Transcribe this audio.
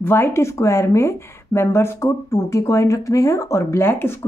White square में members को 2 के कॉइन रखने हैं और ब्लैक।